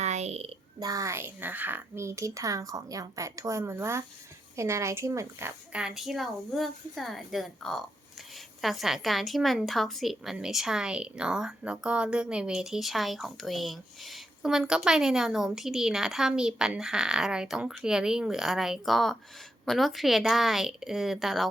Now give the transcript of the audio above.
ได้นะคะมีทิศทางของอย่างแปดถ้วยมันว่าเป็นอะไรที่เหมือนกับการที่เราเลือกที่จะเดินออก จากสถานการณ์ที่มัน toxic มันไม่ใช่เนาะแล้วก็เลือกใน way ที่ใช่ของตัวเอง คือมันก็ไปในแนวโน้มที่ดีนะ ถ้ามีปัญหาอะไรต้อง clearing หรืออะไรก็มันว่าเคลียร์ได้เออแต่เรา